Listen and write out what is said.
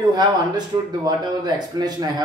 You have understood whatever the explanation I have.